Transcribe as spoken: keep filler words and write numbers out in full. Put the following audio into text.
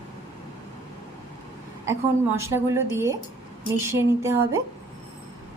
এখন মশলাগুলো দিয়ে মিশিয়ে নিতে হবে।